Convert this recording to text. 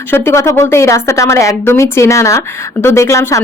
সত্যি কথা বলতে এই রাস্তাটা আমার একদমই চেনা না। তো দেখলাম সামনে।